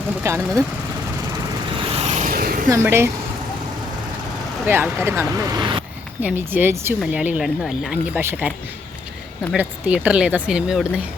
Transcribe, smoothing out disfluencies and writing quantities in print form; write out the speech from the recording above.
നമ്മൾ കാണുന്നത് നമ്മുടെ കുറേ ആൾക്കാർ നടന്നു വരുന്നു. ഞാൻ വിചാരിച്ചു മലയാളികളാണെന്ന്, അല്ല, അന്യഭാഷക്കാർ. നമ്മുടെ തിയേറ്ററിൽ ഏതാ സിനിമ ഓടുന്നത്?